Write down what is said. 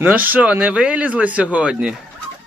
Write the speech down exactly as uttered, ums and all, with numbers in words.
Ну що, не вилізли сьогодні?